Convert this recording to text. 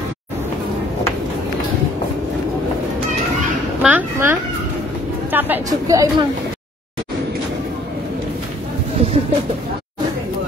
Ma, capek juga emang.